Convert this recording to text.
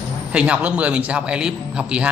Hình học lớp 10 mình sẽ học elip học kỳ 2.